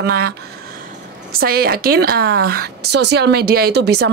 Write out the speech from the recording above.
Karena saya yakin sosial media itu bisa.